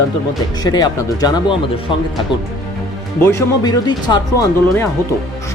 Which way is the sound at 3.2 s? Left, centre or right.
Centre.